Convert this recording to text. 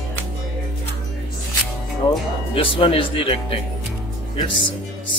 Now this one is the rectangle. Its